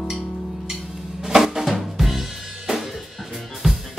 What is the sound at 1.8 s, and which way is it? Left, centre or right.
Drum kit, centre.